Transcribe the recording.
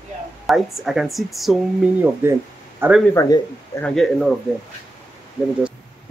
Right? I can see so many of them. I don't even know if I can get enough of them. Let me just.